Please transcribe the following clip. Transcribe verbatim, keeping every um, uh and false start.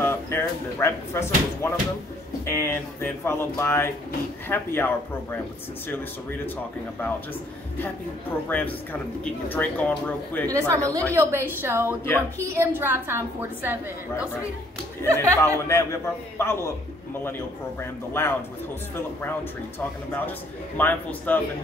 Uh, Aaron, the rap professor, was one of them, and then followed by the happy hour program with Sincerely Sarita, talking about just happy programs, just kind of getting your drink on real quick. And it's our millennial-based show during yeah. P M drive time, four to seven. Go Right, right. Sarita. And then following that, we have our follow-up millennial program, The Lounge, with host Philip Roundtree, talking about just mindful stuff and